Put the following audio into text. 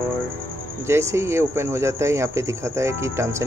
और जैसे ही ये ओपन हो जाता है यहाँ पे दिखाता है कि टर्म्स एंड